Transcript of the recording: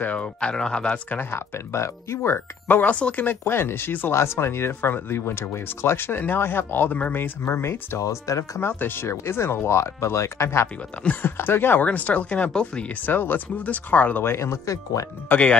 So I don't know how that's gonna happen, but you work. But we're also looking at Gwen. She's the last one I needed from the Winter Waves collection, and now I have all the Mermaze Mermaids dolls that have come out this year. Isn't a lot, but like, I'm happy with them. So yeah, we're gonna start looking at both of these. So let's move this car out of the way and look at Gwen. Okay,